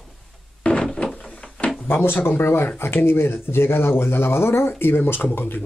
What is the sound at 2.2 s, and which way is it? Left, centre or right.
Speech, left.